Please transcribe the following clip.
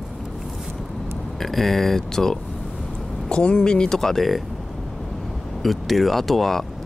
コンビニとかで売ってる、あとは。